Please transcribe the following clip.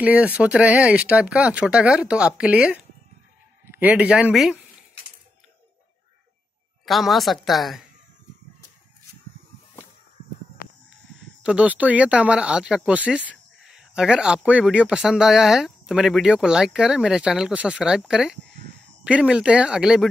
लिए सोच रहे हैं इस टाइप का छोटा घर, तो आपके लिए ये डिज़ाइन भी काम आ सकता है। तो दोस्तों ये था हमारा आज का कोशिश। अगर आपको ये वीडियो पसंद आया है तो मेरे वीडियो को लाइक करें, मेरे चैनल को सब्सक्राइब करें। फिर मिलते हैं अगले वीडियो।